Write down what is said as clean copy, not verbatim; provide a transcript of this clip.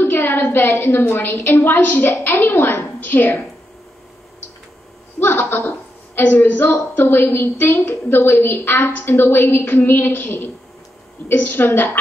Get out of bed in the morning, and why should anyone care? Well, as a result, the way we think, the way we act, and the way we communicate is from the